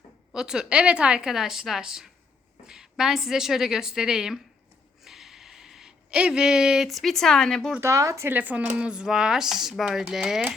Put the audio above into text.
Otur. Evet arkadaşlar. Ben size şöyle göstereyim. Evet, bir tane burada telefonumuz var. Böyle.